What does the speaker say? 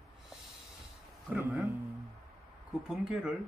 그러면 그 번개를